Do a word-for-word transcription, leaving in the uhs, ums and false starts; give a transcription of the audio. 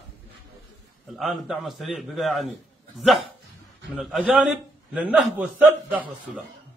الآن الدعم السريع بقى يعني زحف من الأجانب للنهب والسلب داخل السودان.